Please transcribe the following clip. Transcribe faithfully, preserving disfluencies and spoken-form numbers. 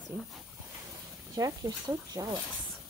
See? Jack, you're so jealous.